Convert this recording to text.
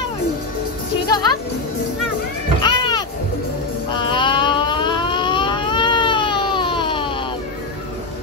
Should we go up? Up! Up!